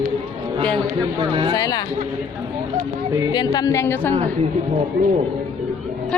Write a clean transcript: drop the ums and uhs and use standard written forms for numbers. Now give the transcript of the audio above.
เปลี่ยน ใส่ล่ะ เปลี่ยนตำแหน่งอยู่ซั่น 46 ลูก ท